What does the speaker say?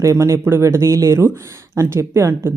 ప్రేమను ఎప్పుడు విడదీయలేరు అని చెప్పి అంటుంది.